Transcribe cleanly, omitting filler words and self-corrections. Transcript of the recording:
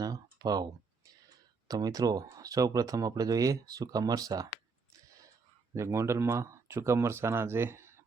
ભાવ. તો મિત્રો, સૌપ્રથમ આપણે જોઈએ સૂકા મરચાં. જે ગોંડલમાં સૂકા મરચાંના જે